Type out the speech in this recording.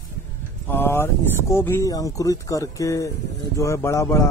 और इसको भी अंकुरित करके जो है बड़ा बड़ा।